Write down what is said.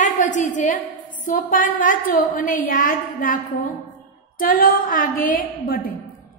ત્યાર પછી છે સોપાન વાંચો અને યાદ રાખો. ચલો આગે બઢે.